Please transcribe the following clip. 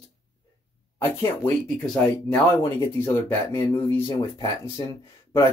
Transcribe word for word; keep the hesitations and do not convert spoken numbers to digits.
I can't wait because I now I want to get these other Batman movies in with Pattinson, but I